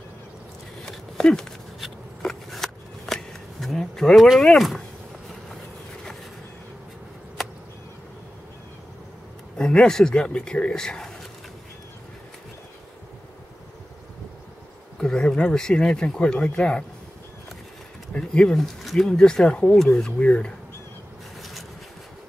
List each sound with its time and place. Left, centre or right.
0.8 s a sound: centre
2.2 s shuffling cards: centre
4.5 s speech: centre
9.6 s speech: centre
15.0 s speech: centre
18.1 s speech: centre
18.6 s speech: centre
20.2 s speech: left